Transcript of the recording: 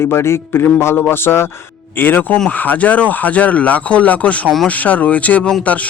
পারিবারিক প্রেম ভালোবাসা, এরকম হাজারো হাজার লাখো লাখো সমস্যা রয়েছে এবং তার।